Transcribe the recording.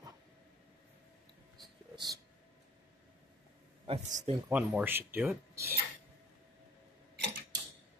I think one more should do it.